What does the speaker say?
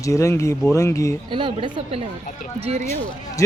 ಜೀರಂಗಿ, ಬೋರಂಗಿ. ಎಲ್ಲ ಬಿಡಸೊಪ್ಪೆಲ್ಲ ಜೀರಿಗೆ.